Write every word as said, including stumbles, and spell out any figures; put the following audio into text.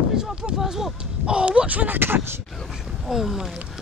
He's my brother as well. Oh, watch when I catch you. Oh my.